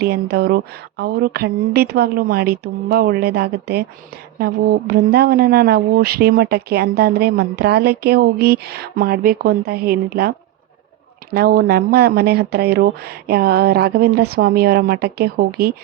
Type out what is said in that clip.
ಅಂಥವರು ಅವರು ಖಂಡಿತವಾಗ್ಲೂ ಮಾಡಿ, ತುಂಬ ಒಳ್ಳೆಯದಾಗುತ್ತೆ. ನಾವು ಬೃಂದಾವನನ ನಾವು ಶ್ರೀಮಠಕ್ಕೆ ಅಂತ ಅಂದರೆ ಮಂತ್ರಾಲಯಕ್ಕೆ ಹೋಗಿ ಮಾಡಬೇಕು ಅಂತ ಏನಿಲ್ಲ. ನಾವು ನಮ್ಮ ಮನೆ ಹತ್ತಿರ ಇರೋ ರಾಘವೇಂದ್ರ ಸ್ವಾಮಿಯವರ ಮಠಕ್ಕೆ ಹೋಗಿ.